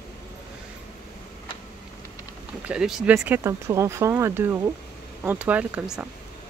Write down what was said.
Donc là, des petites baskets, hein, pour enfants à 2 €, en toile comme ça.